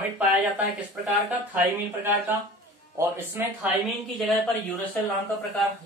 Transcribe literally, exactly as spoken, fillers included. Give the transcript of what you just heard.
पाया जाता है किस प्रकार का? थाइमीन प्रकार का। और इसमें थाइमीन की जगह पर यूरेसिल नाम का प्रकार।